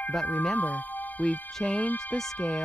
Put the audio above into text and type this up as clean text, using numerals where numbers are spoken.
But remember, we've changed the scale.